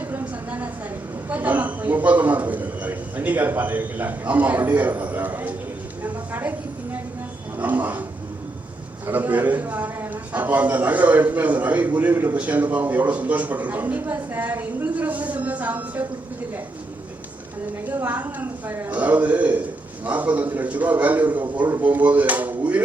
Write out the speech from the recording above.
சந்தானா sir, முப்பத்தம்மா கோயில். முப்பத்தொன்னா கோயில், right. வண்டிக்கார பாதை இருக்குல்ல? ஆமாம், வண்டிக்கார பாதை. நம்ம கடைக்கு பின்னாடி தான் சார். ஆமாம். கடை பேரு? அப்போ அந்த நகை எப்பவுமே அந்த நகை உரியவங்கிட்ட போய் சேர்ந்தப்ப அவங்க எவ்வளோ சந்தோஷப்பட்டிருப்பாங்க. கண்டிப்பா சார், எங்களுக்கு ரொம்ப சந்தோஷம். அவங்க கிட்ட கொடுத்ததில்ல, அந்த நகை வாங்கினாங்க பாரு. அதாவது 45 லட்ச ரூபா வேல்யூ இருக்க பொருள் போகும்போது அவங்க உயிரை.